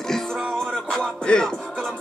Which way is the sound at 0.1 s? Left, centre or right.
Centre.